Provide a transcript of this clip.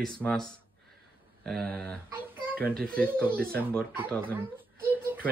Christmas, 25th of December 2020.